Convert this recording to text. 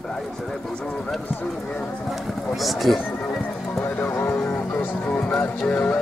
Hezky.